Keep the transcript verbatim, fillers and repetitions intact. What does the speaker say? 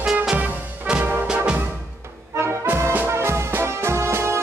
(no speech)